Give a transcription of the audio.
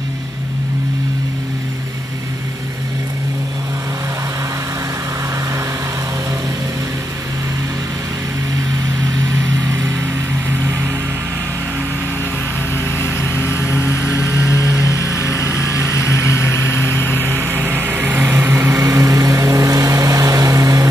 (no speech)